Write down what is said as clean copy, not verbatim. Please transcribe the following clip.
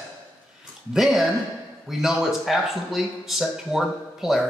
Then we know it's absolutely set toward Polaris.